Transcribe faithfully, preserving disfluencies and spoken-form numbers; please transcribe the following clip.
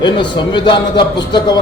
ಏನು ಸಂವಿಧಾನದ ಪುಸ್ತಕವನ್ನು.